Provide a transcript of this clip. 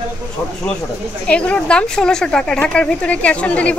1600 টাকা। এগুলোর দাম 1600 টাকা। ঢাকার ভিতরে cash on delivery.